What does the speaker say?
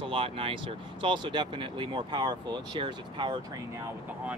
A lot nicer. It's also definitely more powerful. It shares its powertrain now with the Honda.